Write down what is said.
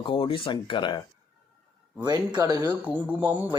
கோடி சங்கர. வெண்கடுகு குங்குமம்.